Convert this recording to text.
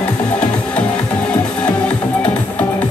(no speech)